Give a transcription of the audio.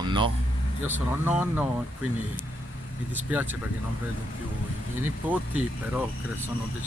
No. Io sono nonno, quindi mi dispiace perché non vedo più i miei nipoti, però sono